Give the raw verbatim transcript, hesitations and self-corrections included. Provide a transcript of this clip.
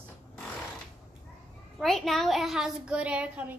Right now it has good air coming.